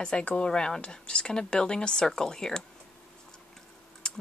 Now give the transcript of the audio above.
As I go around. I'm just kind of building a circle here.